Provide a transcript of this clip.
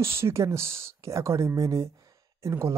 उस सीक्वेंस के अकॉर्डिंग मैंने इनको।